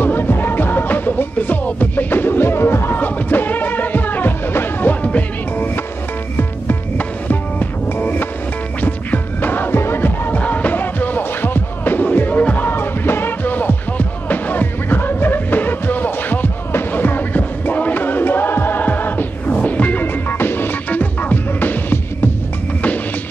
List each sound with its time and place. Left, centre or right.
0.0 s music: left
3.0 s music: left
7.0 s music: left
9.8 s music: left
10.3 s music: left
10.8 s music: left
12.5 s music: left
13.4 s music: left
17.4 s music: left
19.5 s music: left
20.9 s music: left